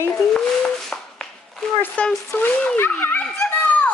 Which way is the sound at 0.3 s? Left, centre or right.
Centre.